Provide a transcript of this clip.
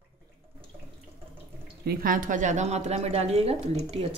Refined थोड़ा ज़्यादा मात्रा में डालिएगा तो लिट्टी अच्छा।